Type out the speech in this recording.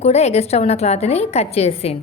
కూడా ఎగస్ట్రా ఉన్న క్లాత్ని కట్ చేసేయండి.